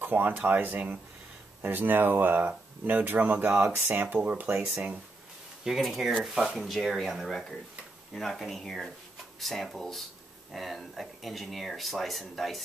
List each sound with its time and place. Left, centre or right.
0.0 s speech: right
3.6 s speech: right
5.7 s speech: centre
6.7 s speech: centre